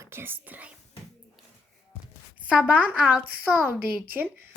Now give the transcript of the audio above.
Kestireyim. Sabahın 6'sı olduğu için.